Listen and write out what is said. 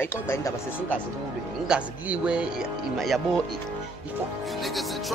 Ayixoxa indaba sesingazi kulwe, ngingazi kuliwe yabo.